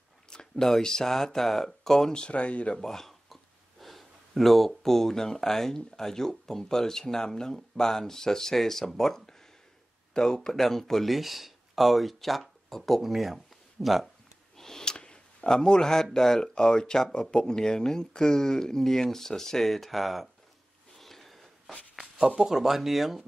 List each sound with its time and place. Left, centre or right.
0.3 s speech: centre
2.1 s speech: left
10.5 s speech: centre
11.1 s speech: centre
14.6 s a sound: centre
15.5 s speech: centre
21.0 s a sound: centre
22.4 s speech: centre